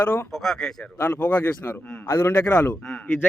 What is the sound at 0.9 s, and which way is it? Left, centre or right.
Speech, left.